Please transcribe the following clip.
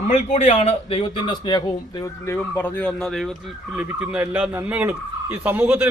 നമ്മളിൽ കൂടിയാണ് ദൈവത്തിന്റെ സ്നേഹവും ദൈവം പറഞ്ഞു തന്ന ദൈവത്തിൽ ലഭിക്കുന്ന എല്ലാ നന്മകളും ഈ സമൂഹത്തിന്.